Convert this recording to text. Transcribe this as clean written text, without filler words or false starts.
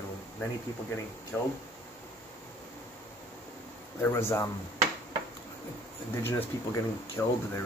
Many people getting killed. There was indigenous people getting killed. There